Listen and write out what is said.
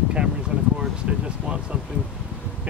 Camrys and Accords. They just want something.